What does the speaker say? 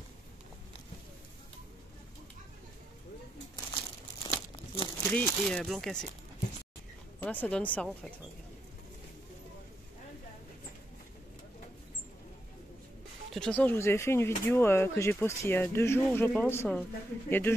Donc, gris et blanc cassé. Voilà, ça donne ça en fait. De toute façon, je vous avais fait une vidéo que j'ai postée il y a 2 jours, je pense. Il y a 2